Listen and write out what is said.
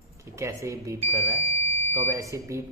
कि कैसे ये बीप कर रहा है। तो अब ऐसे बीप।